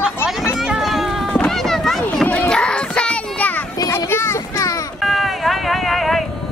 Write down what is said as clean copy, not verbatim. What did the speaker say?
終わりました。お父さんだ。お父さん。はいはいはいはいはい。